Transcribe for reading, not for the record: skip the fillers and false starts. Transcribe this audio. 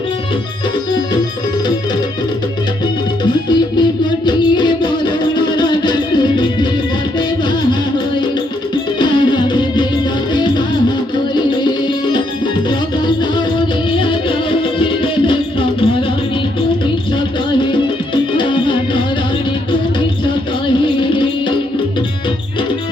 ଗୋଟିଏ ଗୋଟିଏ ବରୁଣ ରାଜାକୁ ବିଧି ମତେ ବାହା ହୋଇ, ଆହା ବିଧି ମତେ ବାହା ହୋଇ। ଜଗନ ଓଡ଼ିଆ ଯାଉଛି ରେ ଦେଖ ଧରଣୀକୁ ମିଛ କହି, ଆହା ଧରଣୀକୁ ମିଛ କହି।